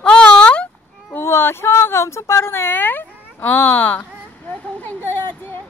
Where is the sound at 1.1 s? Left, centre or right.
Left.